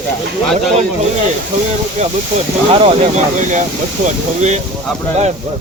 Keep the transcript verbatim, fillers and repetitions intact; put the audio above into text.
બસો છવ્વીસ છવ્વીસ રૂપિયા, બસો છવ્વીસ, બસો છવ્વીસ.